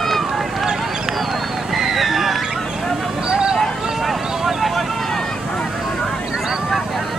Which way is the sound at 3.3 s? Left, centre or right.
Right.